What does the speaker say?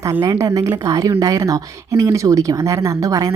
തല്ലേണ്ട എന്തെങ്കിലും കാര്യം ഉണ്ടായിരുന്നോ എന്നിങ്ങനെ ചോദിക്കും. അന്നേരം നന്ദു പറയുന്ന.